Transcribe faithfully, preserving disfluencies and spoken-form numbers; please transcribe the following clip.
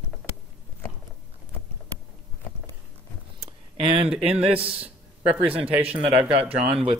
And in this representation that I've got drawn with